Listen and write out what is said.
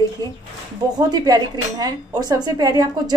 देखिए बहुत ही प्यारी क्रीम है और सबसे प्यारी आपको।